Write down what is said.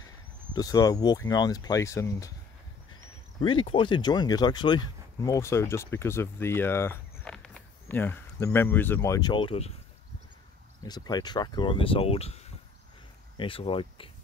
Just walking around this place and really quite enjoying it actually. More so just because of the you know, the memories of my childhood. I used to play tracker on this old, you know, sort of like